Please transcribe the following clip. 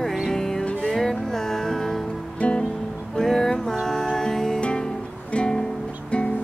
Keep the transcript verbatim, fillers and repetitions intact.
Reindeer in love, where am I?